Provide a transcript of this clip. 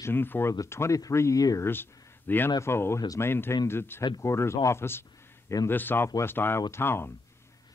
For the 23 years the NFO has maintained its headquarters office in this southwest Iowa town.